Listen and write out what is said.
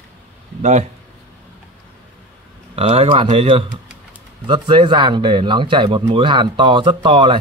Đây. Đấy, các bạn thấy chưa? Rất dễ dàng để nóng chảy một mối hàn to, rất to này.